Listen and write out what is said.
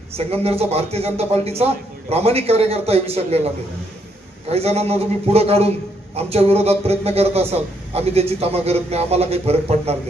संगमनेरचा भारतीय जनता पार्टीचा प्रामाणिक कार्यकर्ता हे विसरलेला नाही. काही जणांना तुम्ही पुढे काढून आमच्या विरोधात प्रयत्न करत असाल, आम्ही त्याची तमा करत नाही, आम्हाला काही फरक पडणार नाही.